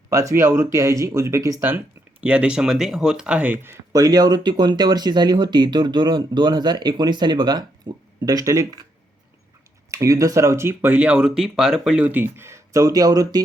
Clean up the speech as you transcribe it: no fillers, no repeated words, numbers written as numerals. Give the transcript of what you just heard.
पाचवी आवृत्ती आहे जी उझबेकिस्तान या देशामध्ये होत आहे. पहिली आवृत्ती कोणत्या वर्षी झाली होती? तर 2019 साली बघा डस्टलिक युद्ध सरावची पहिली आवृत्ती पार पडली होती. चौथी आवृत्ती.